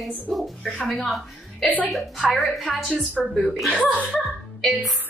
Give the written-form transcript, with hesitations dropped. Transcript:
Ooh, they're coming off. It's like pirate patches for boobies. It's